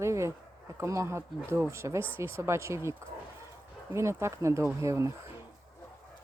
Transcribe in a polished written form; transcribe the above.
Якомога довше, весь свій собачий вік. Він і так недовгий у них.